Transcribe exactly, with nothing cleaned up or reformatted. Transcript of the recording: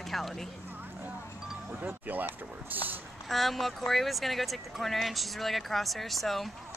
Physicality. We're good. Feel afterwards. Um, well, Corey was going to go take the corner, and she's a really good crosser, so.